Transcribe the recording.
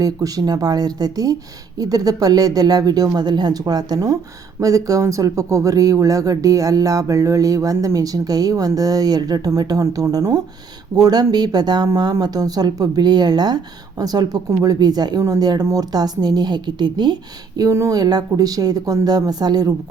ಖುಷಿನ ಭಾಳ ಇರ್ತೈತಿ. ಇದ್ರದ್ದು ಪಲ್ಯದೆಲ್ಲ ವಿಡಿಯೋ ಮೊದಲು ಹಂಚ್ಕೊಳತನು. ಅದಕ್ಕೆ ಒಂದು ಸ್ವಲ್ಪ ಕೊಬ್ಬರಿ, ಉಳ್ಳಾಗಡ್ಡಿ, ಅಲ್ಲ, ಬೆಳ್ಳುಳ್ಳಿ, ಒಂದು ಮೆಣಸಿನ್ಕಾಯಿ, ಒಂದು ಎರಡು ಟೊಮೆಟೊ ಹಣ್ಣು ತೊಗೊಂಡನು, ಗೋಡಂಬಿ, ಬದಾಮ ಮತ್ತು ಒಂದು ಸ್ವಲ್ಪ ಬಿಳಿ ಎಳ್ಳ, ಒಂದು ಸ್ವಲ್ಪ ಕುಂಬಳ ಬೀಜ, ಇವನ್ನೊಂದು 2-3 ತಾಸು ನೆನೆ ಹಾಕಿಟ್ಟಿದ್ನಿ. ಇವನು ಎಲ್ಲ ಕುಡಿಸಿ ಇದಕ್ಕೊಂದು ಮಸಾಲೆ.